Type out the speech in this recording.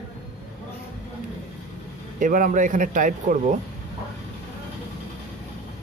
এবার আমরা এখানে টাইপ করব।